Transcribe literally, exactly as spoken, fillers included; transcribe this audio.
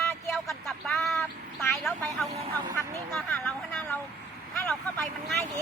เกี่ยวกันกับว่าตายแล้วไปเอาเงินเอาคำนี่ก็หาเราหน้าเรา ถ้าเราเข้าไปมันง่ายดี